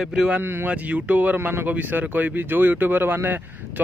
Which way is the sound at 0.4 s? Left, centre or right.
Right.